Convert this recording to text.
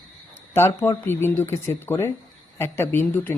তারপর পি বিন্দুকে ছেদ করে একটা বিন্দু টেনে।